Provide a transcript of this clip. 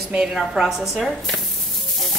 Made in our processor. And